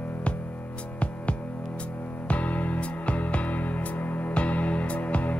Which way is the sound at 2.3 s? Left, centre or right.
Left.